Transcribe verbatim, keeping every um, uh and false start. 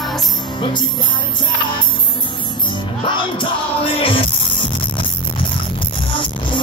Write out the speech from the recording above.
But you gotta try. I'm calling.